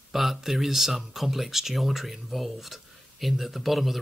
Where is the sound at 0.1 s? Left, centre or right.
Centre.